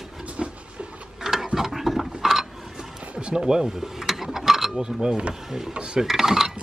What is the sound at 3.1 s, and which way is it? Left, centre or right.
Mechanisms, centre.